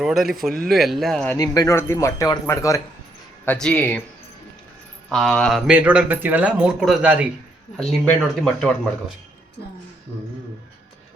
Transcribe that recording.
ರೋಡಲ್ಲಿ ಫುಲ್ಲು ಎಲ್ಲ ನಿಂಬೆಹಣ್ಣು ಹೊಡೆದು ಮೊಟ್ಟೆ ಹೊಡೆದು ಮಾಡ್ಕೋರೆ ಅಜ್ಜಿ. ಆ ಮೇನ್ ರೋಡಲ್ಲಿ ಬರ್ತೀವಲ್ಲ, ಮೂರು ಕೊಡೋ ದಾರಿ, ಅಲ್ಲಿ ನಿಂಬೆಹಣ್ಣು ಹೊಡೆದು ಮೊಟ್ಟೆ ಹೊಡೆದು ಮಾಡ್ಕೋರೆ. ಹ್ಞೂ.